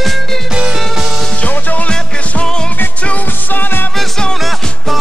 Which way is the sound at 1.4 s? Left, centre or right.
Left.